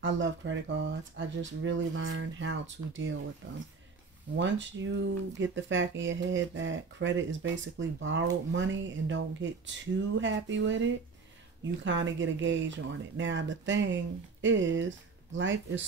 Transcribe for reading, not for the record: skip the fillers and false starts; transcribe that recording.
I love credit cards. I just really learned how to deal with them. Once you get the fact in your head that credit is basically borrowed money and don't get too happy with it, you kind of get a gauge on it. Now, the thing is, life is